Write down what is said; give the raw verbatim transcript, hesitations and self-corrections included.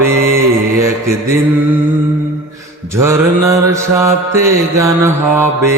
একদিন, ঝর্ণার সাথে গান হবে।